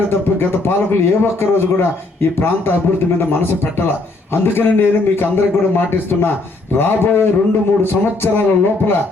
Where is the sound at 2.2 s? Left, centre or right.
Left.